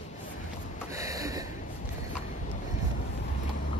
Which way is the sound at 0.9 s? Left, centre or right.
Centre.